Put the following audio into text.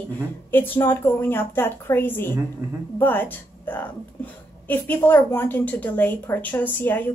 It's not going up that crazy. But if people are wanting to delay purchase, yeah, you